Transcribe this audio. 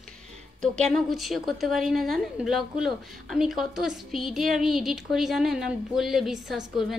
তো কেন গুছিয়ে করতে পারি না জানেন ব্লগগুলো? আমি কত স্পিডে আমি এডিট করি জানেন, আমি বললে বিশ্বাস করবেন।